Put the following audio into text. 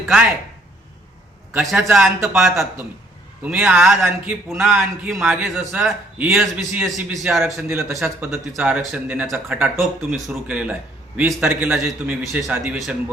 काय कशाचा अंत पाहतात तुम्ही? तुम्ही आज आणखी पुन्हा आणखी मागे जसं ESBC SEBC आरक्षण दिलं, तशाच पद्धतीचं आरक्षण देण्याचा खटाटोप तुम्ही सुरू केलेला आहे. 20 तारखेला जे तुम्ही विशेष अधिवेशन.